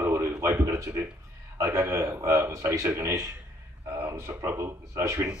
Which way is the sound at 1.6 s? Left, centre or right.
Right.